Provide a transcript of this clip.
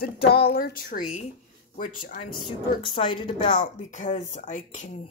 The Dollar Tree, which I'm super excited about because I can